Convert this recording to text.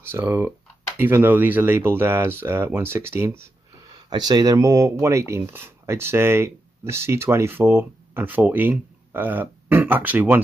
So even though these are labeled as 1/16th, I'd say they're more 1/18th. I'd say the C24 and 14, actually 1